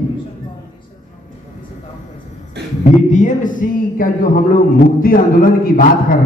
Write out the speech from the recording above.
BTMC का जो हम लोग मुक्ति आंदोलन की बात कर